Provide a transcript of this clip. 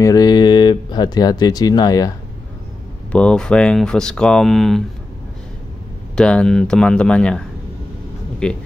Mirip HT-HT Cina ya, Baofeng, Vescom, dan teman-temannya. Oke.